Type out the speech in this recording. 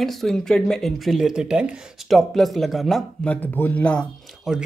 And swing trade में entry लेते time stop loss लगाना मत भूलना। और।